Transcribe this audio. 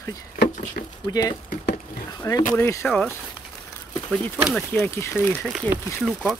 Hogy ugye a legjobb része az, hogy itt vannak ilyen kis rések, ilyen kis lukak.